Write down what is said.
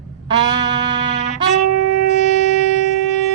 (no speech)